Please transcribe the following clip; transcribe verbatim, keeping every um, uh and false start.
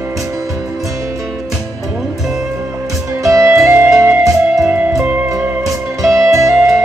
(no speech)